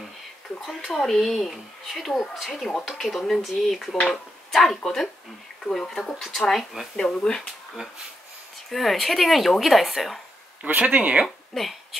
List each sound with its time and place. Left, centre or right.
0.7 s speech: centre
7.0 s speech: centre
8.6 s speech: centre
10.6 s speech: right
11.2 s a sound: centre